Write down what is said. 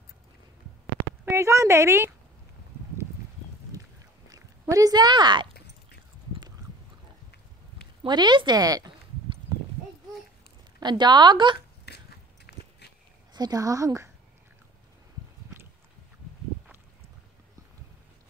Where are you going, baby? What is that? What is it? A dog? It's a dog.